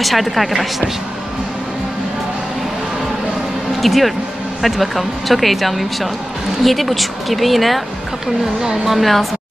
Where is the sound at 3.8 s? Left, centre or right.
Centre.